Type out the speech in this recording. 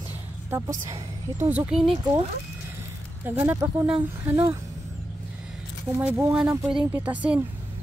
Tapos, itong zucchini ko, naghanap ako ng ano, kung may bunga ng pwedeng pitasin.